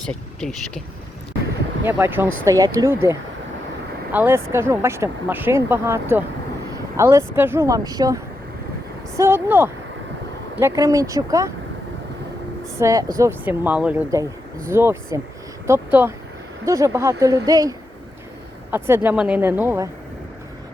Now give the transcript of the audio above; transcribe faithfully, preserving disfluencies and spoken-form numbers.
Трішки. Я бачу, вон стоять люди. Але скажу, бачите, машин багато. Але скажу вам, що все одно для Кременчука це зовсім мало людей. Зовсім. Тобто дуже багато людей, а це для мене не нове.